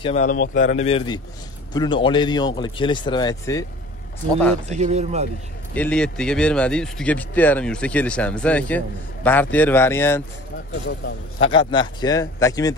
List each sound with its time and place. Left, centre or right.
0.0 s speech: left
4.6 s speech: right
5.8 s speech: centre
11.3 s speech: centre